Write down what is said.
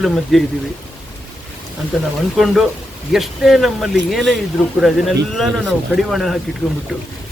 ಮಧ್ಯೆ ಇದ್ದೀವಿ ಅಂತ ನಾವು ಅಂದ್ಕೊಂಡು, ಎಷ್ಟೇ ನಮ್ಮಲ್ಲಿ ಏನೇ ಇದ್ರೂ ಕೂಡ ಅದನ್ನೆಲ್ಲನೂ ನಾವು ಕಡಿವಾಣ ಹಾಕಿಟ್ಕೊಂಡ್ಬಿಟ್ಟು.